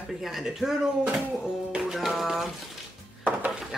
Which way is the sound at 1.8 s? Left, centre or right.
Centre.